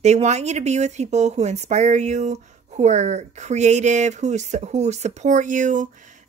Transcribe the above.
They want you to be with people who inspire you, who are creative, who support you.